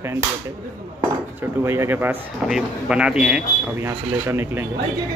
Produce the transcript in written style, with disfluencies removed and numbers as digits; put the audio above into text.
Fan दिए थे छोटू भैया के पास, अभी बना दिए हैं, अब यहाँ से लेकर निकलेंगे।